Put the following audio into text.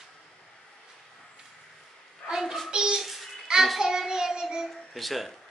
എനിക്ക് തീ ആക്കാനറിയാലോ ഇത്. ഫിനിഷേ.